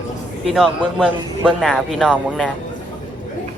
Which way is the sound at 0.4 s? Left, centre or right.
Centre.